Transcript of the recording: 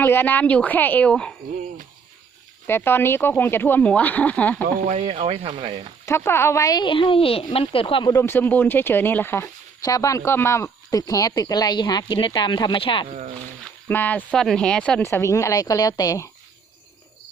เหลือน้ำอยู่แค่เอว แต่ตอนนี้ก็คงจะท่วมหัว เขาเอาไว้ทำอะไร เขาก็เอาไว้ให้มันเกิดความอุดมสมบูรณ์เฉยๆนี่แหละค่ะ ชาวบ้านก็มาตึกแหตึกอะไรหากินได้ตามธรรมชาติ มาซ่อนแหซ่อนสวิงอะไรก็แล้วแต่